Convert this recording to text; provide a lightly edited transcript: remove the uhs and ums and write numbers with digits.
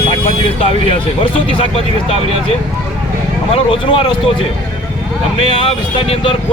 શાકભાજી વેચતા આવી રહ્યા છે, વર્ષોથી શાકભાજી વેચતા આવી રહ્યા છે. અમારો રોજનો આ રસ્તો છે. અમને આ વિસ્તારની અંદર.